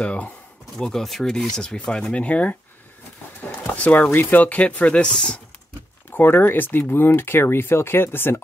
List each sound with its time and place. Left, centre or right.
0.0 s speech: left
0.7 s speech: centre
2.2 s speech: left
3.7 s speech: left
6.1 s speech: left